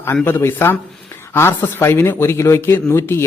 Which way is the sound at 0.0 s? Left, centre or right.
Left.